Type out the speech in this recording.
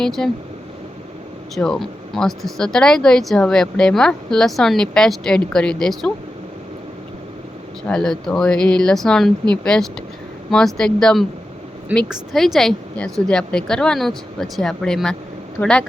છે. જો મસ્ત સતળાઈ ગઈ છે. હવે આપણે એમાં લસણની પેસ્ટ એડ કરી દઈશું. ચાલો, તો એ લસણની પેસ્ટ મસ્ત એકદમ મિક્સ થઈ જાય ત્યાં સુધી આપણે કરવાનું છે. પછી આપણે એમાં થોડાક